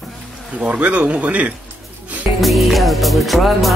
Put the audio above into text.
घरकै त हो म पनि। Pick me up, I will drive my.